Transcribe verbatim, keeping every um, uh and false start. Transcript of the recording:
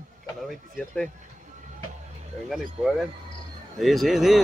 Canal veintisiete. Que vengan y prueben. Sí, sí, sí.